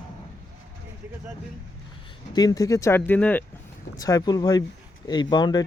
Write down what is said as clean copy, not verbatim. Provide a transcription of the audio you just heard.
3 থেকে 4 দিনে সাইফুল ভাই এই বাউন্ডারি।